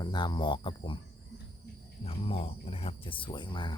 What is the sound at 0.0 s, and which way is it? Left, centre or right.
Speech, centre.